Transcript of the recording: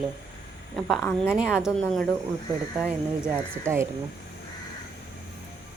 അപ്പം അങ്ങനെ അതൊന്നങ്ങോട്ട് ഉൾപ്പെടുത്താം എന്ന് വിചാരിച്ചിട്ടായിരുന്നു.